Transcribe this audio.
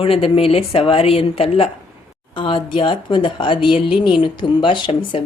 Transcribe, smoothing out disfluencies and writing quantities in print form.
ಕೋಣದ ಮೇಲೆ ಸವಾರಿಯಂತಲ್ಲ. ಆಧ್ಯಾತ್ಮದ ಹಾದಿಯಲ್ಲಿ ನೀನು ತುಂಬ ಶ್ರಮಿಸಬೇಕು.